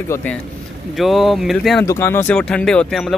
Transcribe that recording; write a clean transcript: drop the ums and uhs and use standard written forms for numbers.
होते हैं, जो मिलते हैं ना दुकानों से वो ठंडे होते हैं, मतलब।